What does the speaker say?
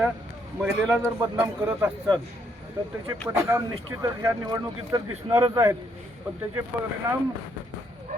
महिलेला जर बदनाम करत असाल तर त्याचे परिणाम निश्चितच ह्या निवडणुकीत तर दिसणारच आहेत, पण त्याचे परिणाम.